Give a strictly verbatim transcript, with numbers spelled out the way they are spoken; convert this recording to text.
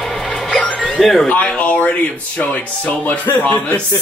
There we go. I already am showing so much promise.